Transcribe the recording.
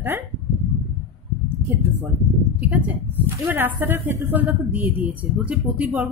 ক্ষেত্রফল, ঠিক আছে? এবার রাস্তাটার ক্ষেত্রফল দেখো দিয়ে দিয়েছে, বলছে প্রতি বর্গ